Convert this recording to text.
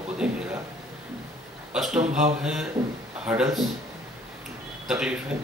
को देखेगा। अष्टम भाव है हर्डल्स, तकलीफ है।